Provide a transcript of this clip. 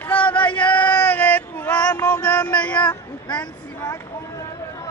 Travailleurs et pour un monde meilleur, même si Macron.